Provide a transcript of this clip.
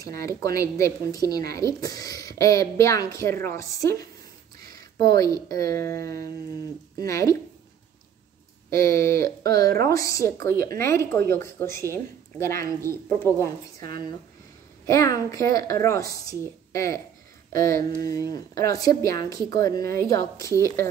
Neri, con dei puntini neri, bianchi e rossi, poi neri, rossi e neri con gli occhi così grandi, proprio gonfi saranno, e anche rossi e bianchi con gli occhi.